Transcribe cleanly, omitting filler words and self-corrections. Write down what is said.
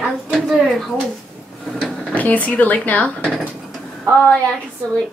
I think they're at home. Can you see the lake now? Oh yeah, I can see the lake.